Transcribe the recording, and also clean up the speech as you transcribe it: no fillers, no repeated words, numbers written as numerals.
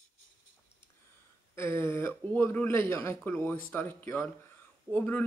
Åbro Lejon ekologisk starköl. Åbro.